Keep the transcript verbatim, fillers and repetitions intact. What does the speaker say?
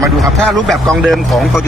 มาดูครับถ้ารูปแบบกรองเดิมของ